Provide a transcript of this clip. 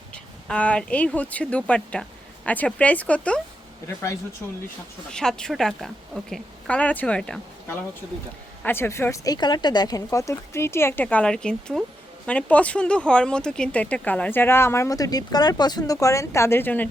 আর এই হচ্ছে দোপাট্টা। আচ্ছা, প্রাইস কত? এটার প্রাইস হচ্ছে অনলি 700 টাকা। 700 টাকা। ওকে, কালার আছে কয়টা? কালার হচ্ছে দুইটা। আচ্ছা ভিউয়ার্স, এই কালারটা দেখেন কত প্রিটি একটা কালার কিন্তু, মানে পছন্দ হওয়ার মতো কিন্তু একটা কালার। যারা আমার মতো ডিপ কালার পছন্দ করেন তাদের জন্য।